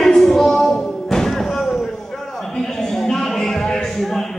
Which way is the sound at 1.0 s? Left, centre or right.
Centre.